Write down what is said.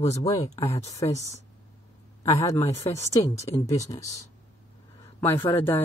Was where I had my first stint in business. My father died.